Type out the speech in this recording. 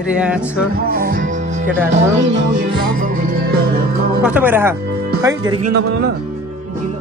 यहाँ छ केटाहरूको। कस्तो भइरह खै, धेरै गिलो नबनाउ ल।